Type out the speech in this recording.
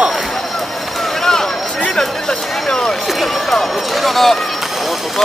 실리면 안 된다, 실리면. 그렇지, 일어나. 좋다.